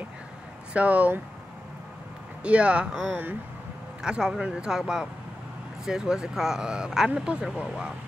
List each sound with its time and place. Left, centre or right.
0.7 s speech: right
2.4 s speech: centre
3.1 s speech: right
4.0 s speech: centre